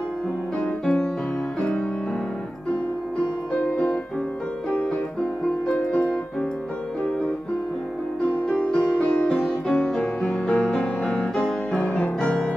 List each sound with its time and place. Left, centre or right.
0.6 s music: centre
3.5 s music: left
5.7 s music: centre
8.5 s music: centre
9.5 s music: centre
12.2 s music: centre